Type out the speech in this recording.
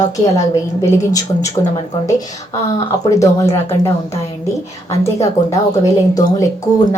అలా వెలిగించుకుంచుకున్నాం అనుకోండి, అప్పుడు దోమలు రాకుండా ఉంటాయండి. అంతేకాకుండా ఒకవేళ దోమలు ఎక్కువ ఉన్న.